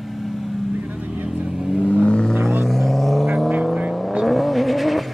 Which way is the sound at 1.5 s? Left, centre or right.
Centre.